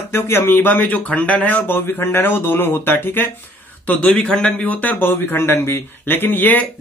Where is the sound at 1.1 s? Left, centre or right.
Left.